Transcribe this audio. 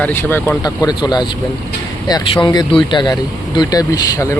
গাড়ি সেবায় কন্ট্যাক্ট করে চলে আসবেন। একসঙ্গে দুইটা গাড়ি, দুইটাই 20 সালের।